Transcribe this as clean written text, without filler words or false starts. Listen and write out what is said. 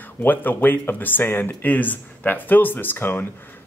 what the weight of the sand is that fills this cone.